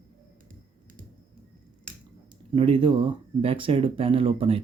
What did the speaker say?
ನೋಡಿ, ಇದು back side panel open ಆಯಿತು.